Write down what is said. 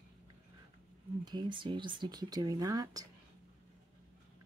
Okay, so you're just going to keep doing that.